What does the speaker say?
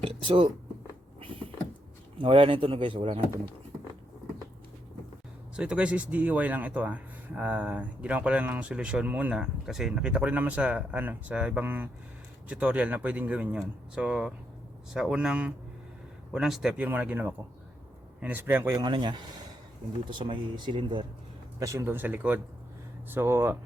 So nawala na yung tunog, guys, wala na yung tunog. So ito guys is DIY lang ito ah. Ginawa ko lang ng solusyon muna kasi nakita ko rin naman sa ibang tutorial na pwedeng gawin yon. So sa unang step, yun muna ginawa ko. In-sprayan ko yung ano niya, yung dito sa may cylinder plus yung doon sa likod. So